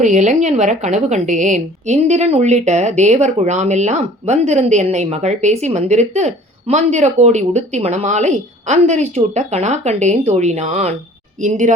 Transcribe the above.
ஒரு இளைஞன் வர கனவு கண்டேன். இந்திரன் உள்ளிட்ட தேவர் குழாமெல்லாம் வந்திருந்து என்னை மகள் பேசி மந்திரித்து மந்திர கோடி உடுத்தி மணமாலை அந்தரிச்சூட்ட கனா கண்டேன் தோழினான். இந்திரா.